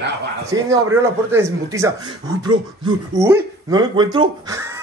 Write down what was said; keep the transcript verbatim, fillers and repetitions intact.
Sí, no, abrió la puerta de putiza. Uy, bro, no, uy, no lo encuentro.